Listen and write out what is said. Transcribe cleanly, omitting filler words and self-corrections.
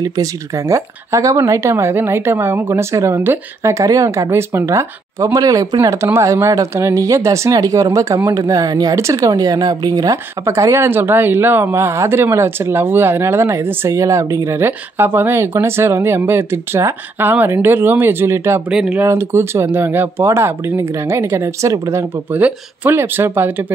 சொல்லி பேசிகிட்டு இருக்காங்க. அதுக்கப்புறம் நைட் டைம் ஆகுது. நைட் டைம் ஆகும் குணசேகரன் வந்து கரிகாலனுக்கு அட்வைஸ் பண்ணுறான். பொம்பளைகளை எப்படி நடத்தணுமோ அது மாதிரி நடத்தணும், நீ ஏன் தர்ஷினி அடிக்க வரும்போது கம்முன்னு இருந்த, நீ அடிச்சிருக்க வேண்டியதானே அப்படிங்கிறேன். அப்போ கரிகாலன் சொல்கிறான், இல்லை மாமா ஆதிரை மேலே வச்சிரு லவ், அதனால தான் நான் எதுவும் செய்யலை அப்படிங்கிறாரு. அப்போ வந்து குணசேகர் வந்து எம்பையை திட்டுறான். ஆமாம் ரெண்டு பேரும் ரோமியோ ஜூலியட்டா அப்படியே நிலா வந்து குதிச்சு வந்தவங்க போடா அப்படின்னுங்கிறாங்க. இன்றைக்கி அந்த எபிசோட் இப்படி தாங்க போகுது. ஃபுல் எபிசோட் பார்த்துட்டு.